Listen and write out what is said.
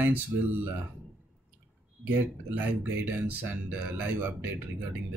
Clients will get live guidance and live update regarding the